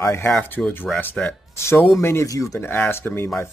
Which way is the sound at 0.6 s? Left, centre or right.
Centre.